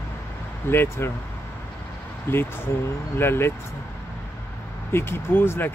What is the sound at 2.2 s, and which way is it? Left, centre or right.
Speech, left.